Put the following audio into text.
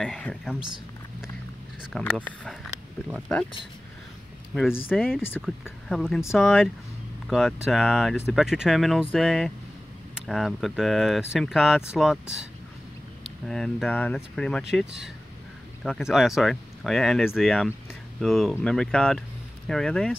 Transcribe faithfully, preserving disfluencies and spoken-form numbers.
Here it comes. It just comes off a bit like that. Here it is there. Just a quick have a look inside. Got uh, just the battery terminals there. Um, got the SIM card slot, and uh, that's pretty much it. I can see, oh yeah, sorry. Oh yeah, and there's the um, little memory card area there.